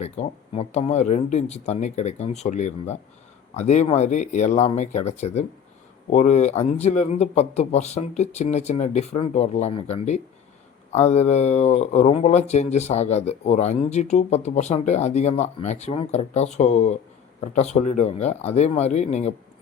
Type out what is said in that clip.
கிடைக்கும், மொத்தமாக 2 இன்ச்சு தண்ணி கிடைக்கும்னு சொல்லியிருந்தேன். அதே மாதிரி எல்லாமே கிடச்சிது. ஒரு 5லேருந்து 10% சின்ன சின்ன டிஃப்ரெண்ட் வரலாமே கண்டி அதில் ரொம்பலாம் சேஞ்சஸ் ஆகாது. ஒரு 5 to 10% அதிகம் தான் மேக்ஸிமம். கரெக்டாக சொல்லிவிடுவாங்க. அதே மாதிரி நீங்கள்.